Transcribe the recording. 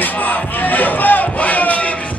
Mafia. Why you niggas